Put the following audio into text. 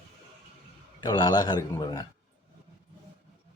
எவ்வளோ அழகாக இருக்குன்னு பாருங்க.